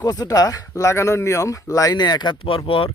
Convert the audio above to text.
কচুটা লাগানোর নিয়ম, লাইনে এক হাত পর পর।